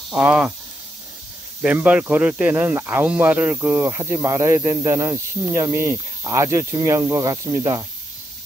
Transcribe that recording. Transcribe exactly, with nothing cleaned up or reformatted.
아, 맨발 걸을 때는 아무 말을 그 하지 말아야 된다는 신념이 아주 중요한 것 같습니다.